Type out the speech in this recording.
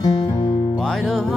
By the